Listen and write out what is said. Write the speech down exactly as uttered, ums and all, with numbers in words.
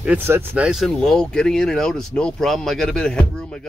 It sits nice and low. Getting in and out is no problem. I got a bit of headroom. I got